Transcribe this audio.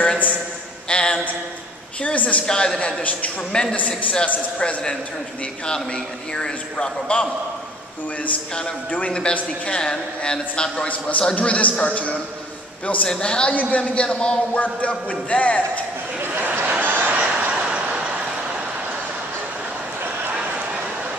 And here's this guy that had this tremendous success as president in terms of the economy, and here is Barack Obama, who is kind of doing the best he can, and it's not going so well. So I drew this cartoon. Bill said, now how are you going to get them all worked up with that?